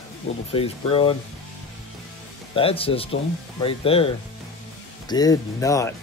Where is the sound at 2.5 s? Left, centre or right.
Centre.